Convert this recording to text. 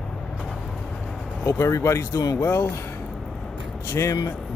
Hope everybody's doing well. Jim